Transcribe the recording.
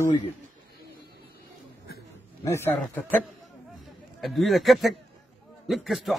Weligeed meeshaa rabta tag, adduunyada ka tag, nin kastoo.